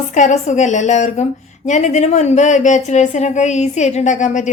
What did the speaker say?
നമസ്കാരം, സുഖമല്ലേ എല്ലാവർക്കും? ഞാൻ ഇതിനു മുൻപ് ബാച്ചിലേഴ്സിനൊക്കെ ഈസി ആയിട്ട് ഉണ്ടാക്കാൻ പറ്റിയ